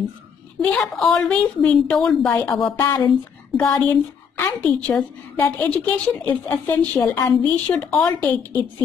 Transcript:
We have always been told by our parents, guardians and teachers that education is essential and we should all take it.